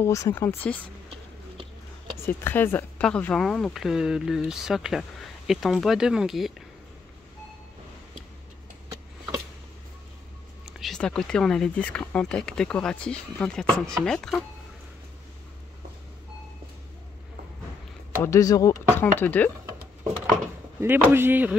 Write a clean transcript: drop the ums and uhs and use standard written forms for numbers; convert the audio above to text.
56 €. C'est 13 par 20, donc le socle est en bois de manguier. Juste à côté, on a les disques en teck décoratifs, 24 cm. Pour 2,32 €. Les bougies.